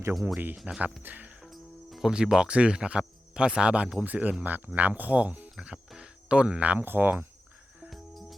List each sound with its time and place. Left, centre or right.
0.1 s speech: centre
1.0 s speech: right
1.4 s music: centre
2.0 s speech: centre
5.5 s speech: centre; by 7.3 s right
7.9 s music: centre